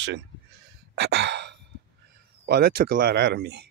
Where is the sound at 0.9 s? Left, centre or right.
Right.